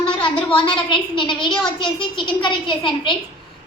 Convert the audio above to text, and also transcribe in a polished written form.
అందరూ బాగున్నారా ఫ్రెండ్స్? నిన్న వీడియో వచ్చేసి చికెన్ కర్రీ చేశాను ఫ్రెండ్స్.